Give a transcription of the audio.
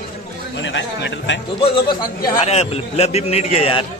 म्हणजे काय मेटल काय? अरे ब्लब बीप नीट घे यार.